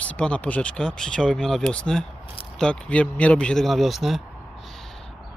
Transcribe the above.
Sypana porzeczka, przyciąłem ją na wiosnę. Tak, wiem, nie robi się tego na wiosnę.